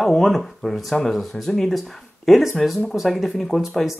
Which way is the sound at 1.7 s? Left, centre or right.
Centre.